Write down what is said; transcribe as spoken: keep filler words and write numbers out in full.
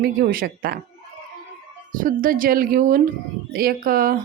घेऊ शकता. शुद्ध जल घेऊन एक.